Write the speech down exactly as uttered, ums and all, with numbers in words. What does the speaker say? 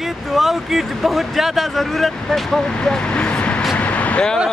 दुआओं की बहुत ज़्यादा ज़रूरत है, बहुत ज़्यादा। यार।